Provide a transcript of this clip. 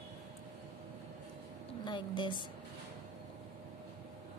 Like this.